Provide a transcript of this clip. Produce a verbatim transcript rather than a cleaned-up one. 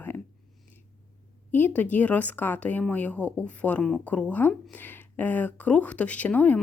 І тоді розкатуємо його у форму круга. Круг товщиною